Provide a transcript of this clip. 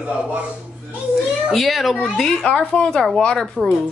Yeah, our phones are waterproof.